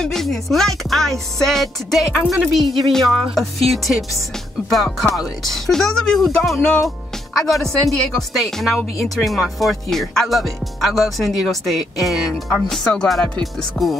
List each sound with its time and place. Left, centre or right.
0.0 s speech: centre
12.4 s music: centre